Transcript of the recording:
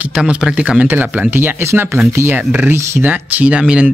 Quitamos prácticamente la plantilla. Es una plantilla rígida, chida. Miren,